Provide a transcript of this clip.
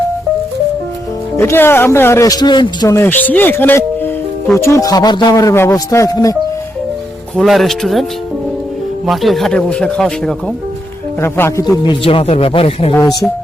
এটা আমরা রেস্টুরেন্ট জন্য এসেছি। এখানে প্রচুর খাবার দাবারের ব্যবস্থা, এখানে খোলা রেস্টুরেন্ট, মাঠে ঘাটে বসে খাওয়া সেরকম একটা প্রাকৃতিক নির্জনতার ব্যাপার এখানে রয়েছে।